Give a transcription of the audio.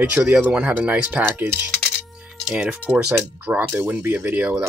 Made sure the other one had a nice package. And of course I'd drop it. Wouldn't be a video without.